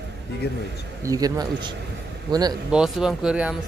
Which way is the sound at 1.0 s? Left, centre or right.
Centre.